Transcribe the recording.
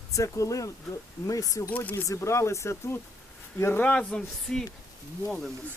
Це коли ми сьогодні зібралися тут і разом всі молимося.